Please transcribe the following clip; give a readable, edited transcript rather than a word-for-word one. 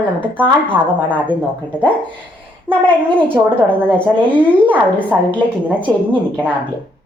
നമുക്ക് കാൽ ഭാഗമാണ് ആദ്യം നോക്കേണ്ടത്. നമ്മൾ എങ്ങനെ ചുവട് തുടങ്ങുന്നത് വെച്ചാൽ എല്ലാവരും സൈഡിലേക്ക് ഇങ്ങനെ ചെരിഞ്ഞ് നിൽക്കണം ആദ്യം.